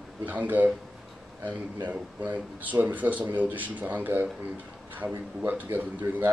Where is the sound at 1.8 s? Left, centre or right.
Right.